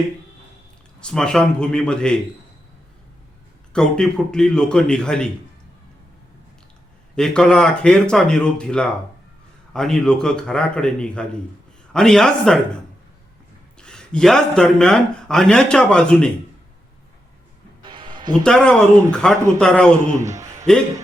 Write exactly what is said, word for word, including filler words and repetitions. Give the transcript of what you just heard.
स्मशानभूमीमध्ये कवटी फुटली, लोक निघाली. एकाला अखेरचा निरोप दिला आणि लोक घराकडे निघाली. आणि याच दरम्यान याच दरम्यान आण्याच्या बाजूने उतारावरून, घाट उतारावरून एक.